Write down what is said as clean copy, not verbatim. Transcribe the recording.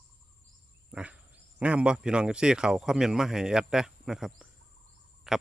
นะ งามบ่พี่น้อง FC เขาคอมเมนต์มาให้แอดได้นะครับ ครับ